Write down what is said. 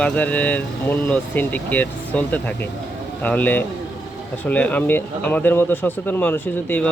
বাজারের মূল্য সিন্ডিকেট চলতে থাকে, তাহলে আসলে আমাদের মতো সচেতন মানুষই যদি।